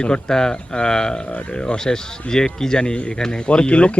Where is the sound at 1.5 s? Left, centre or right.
Left.